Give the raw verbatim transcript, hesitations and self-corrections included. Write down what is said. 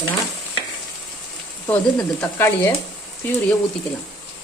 இப்போ வந்து இந்த தக்காளியை பியூரியை ஊற்றிக்கலாம்.